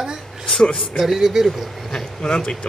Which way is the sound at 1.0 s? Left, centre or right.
Centre.